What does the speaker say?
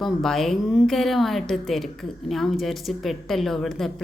അപ്പം ഭയങ്കരമായിട്ട് തിരക്ക്. ഞാൻ വിചാരിച്ച് പെട്ടല്ലോ, ഇവിടുന്ന്.